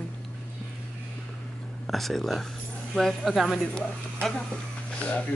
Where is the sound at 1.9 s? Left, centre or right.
Centre.